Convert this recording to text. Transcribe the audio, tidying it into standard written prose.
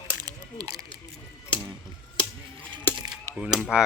ผู้นำพา